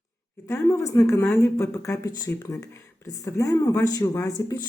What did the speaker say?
Вітаємо вас на каналі ВПК Підшипник. Представляємо вашій увазі.